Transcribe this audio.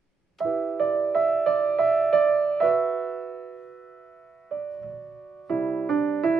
(no speech)